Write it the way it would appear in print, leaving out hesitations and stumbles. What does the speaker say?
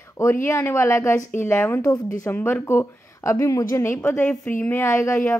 और ये आने वाला है गाइस 11 दिसंबर को। अभी मुझे नहीं पता ये फ्री में आएगा या।